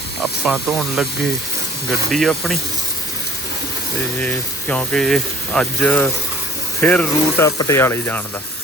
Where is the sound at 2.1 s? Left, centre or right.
Centre.